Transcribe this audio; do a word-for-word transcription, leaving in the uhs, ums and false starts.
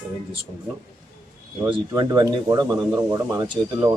చర్యలు తీసుకుంటున్నాం. ఈరోజు ఇటువంటివన్నీ కూడా మనందరం కూడా మన చేతుల్లో.